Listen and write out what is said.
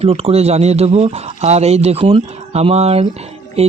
Upload করে জানিয়ে দেবো। আর এই দেখুন আমার এই।